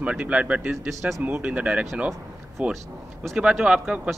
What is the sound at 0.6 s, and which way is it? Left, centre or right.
A man's voice, centre.